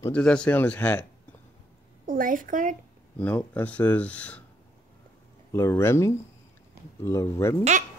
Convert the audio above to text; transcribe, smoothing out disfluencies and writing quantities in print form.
What does that say on his hat? Lifeguard? Nope, that says Laremi? Laremi?